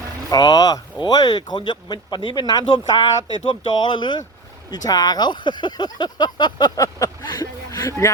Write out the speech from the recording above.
อ๋อ โอ้ยคงจะเป็นปันนี้เป็นน้ำท่วมตาแต่ท่วมจอแล้วหรืออิจฉาเขา